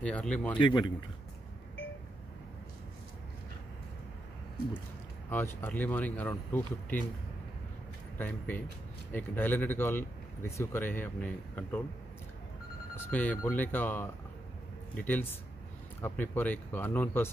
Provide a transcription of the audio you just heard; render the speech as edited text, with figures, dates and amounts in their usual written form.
ये early morning एक minute, एक मिनट। आज early morning around 2:15 time पे एक dial call receive करे हैं अपने कंट्रोल। उसमें बोलने का डिटेल्स अपने पर एक अननोन पर्सन।